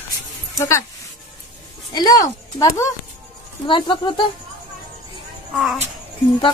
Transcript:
पकड़। हेलो बाबू, मोबाइल पकड़ो तो।